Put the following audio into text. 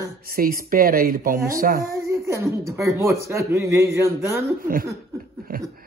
Você espera ele pra almoçar? É lógico que eu não tô almoçando e nem jantando.